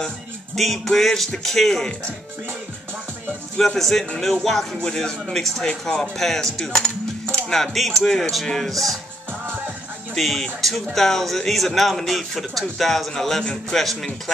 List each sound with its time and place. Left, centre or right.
0.6 s speech: centre
3.5 s speech: centre
6.6 s coin: centre
10.1 s speech: centre
13.4 s speech: centre
13.7 s speech: centre